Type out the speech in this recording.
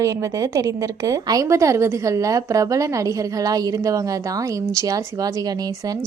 என்பது தெரிந்திருக்கு. 50-60களில் பிரபல நடிகர்களாக இருந்தவங்க தான் எம்ஜிஆர், சிவாஜி கணேசன்.